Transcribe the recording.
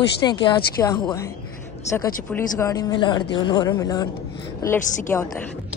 पूछते हैं कि आज क्या हुआ है। ځکه چې پولیس गाड़ी ملاړ دی او نور ملاړ دی۔ Let's see क्या होता है।